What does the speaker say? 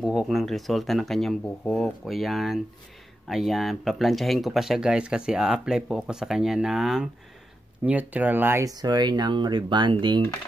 Buhok ng resulta ng kanyang buhok. O yan. Ayan. Paplantsahin ko pa siya guys kasi a-apply po ako sa kanya ng neutralizer ng rebonding.